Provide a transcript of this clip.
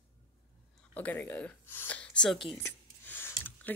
Okay, there you go. So cute.